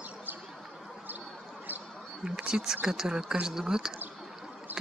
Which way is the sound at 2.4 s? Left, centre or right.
Centre.